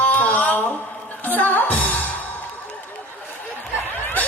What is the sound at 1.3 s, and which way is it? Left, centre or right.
Music, left.